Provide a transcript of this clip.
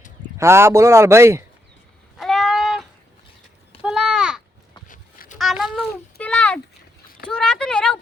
હા, બોલો લાલભાઈ. અલે, પેલા આનંદનું પેલા ચોરા તો ને.